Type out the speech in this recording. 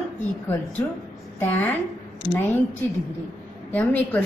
Equal to tan 90 degree. M equal.